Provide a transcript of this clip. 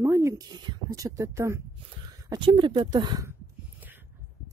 Маленький, значит, это... А чем, ребята,